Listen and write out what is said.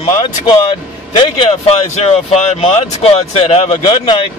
Mod Squad. Take care, 505 Mod Squad said have a good night.